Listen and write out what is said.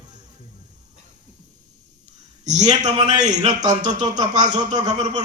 એ તમને એનો તંત્ર તો તપાસો તો ખબર પડે.